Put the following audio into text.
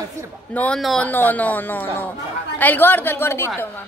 No, no, no, no, no, no. El gordo, el gordito, ma.